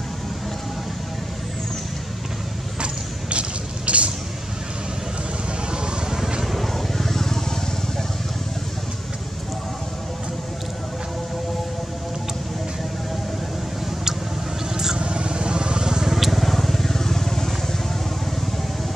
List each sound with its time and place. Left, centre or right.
2.8 s vehicle: right
5.7 s vehicle: right
6.4 s vehicle: centre
15.0 s vehicle: right
16.1 s vehicle: centre